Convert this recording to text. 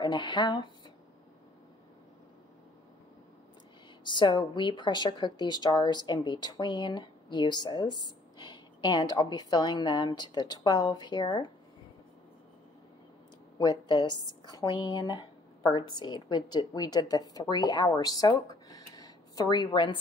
And a half. So we pressure cook these jars in between uses, and I'll be filling them to the 12 here with this clean birdseed. We did the 3-hour soak, 3 rinses.